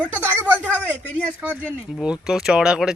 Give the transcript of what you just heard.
ওটা তো আগে বলতে হবে পেরি হাঁস খাওয়ার জন্য। বুক তো চওড়া করে।